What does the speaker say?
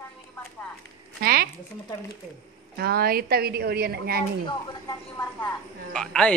Eh? Oh, kita video dia nak nyanyi. Ai.